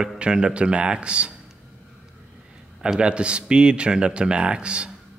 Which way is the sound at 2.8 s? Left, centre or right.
Centre.